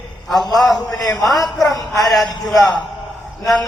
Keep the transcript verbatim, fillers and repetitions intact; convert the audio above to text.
അള്ളാഹുവിനെ മാത്രം ആരാധിക്കുക.